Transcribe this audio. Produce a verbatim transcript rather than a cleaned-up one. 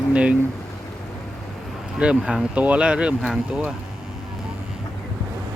หนึ่ง เริ่มห่างตัวแล้วเริ่มห่างตัว